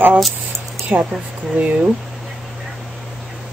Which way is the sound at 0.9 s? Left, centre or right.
Right.